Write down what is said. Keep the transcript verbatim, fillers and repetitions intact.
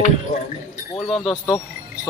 बोल बम दोस्तों।